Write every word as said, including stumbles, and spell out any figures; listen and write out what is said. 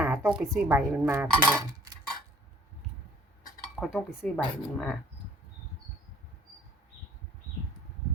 ต้องไปซื้อใบมันมาพี่น้อง เขาต้องไปซื้อใบมันมา